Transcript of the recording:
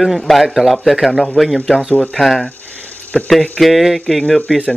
បែកត្រឡប់ទៅខាងនោះវិញខ្ញុំចង់សួរថាប្រទេសគេគេងើបពីស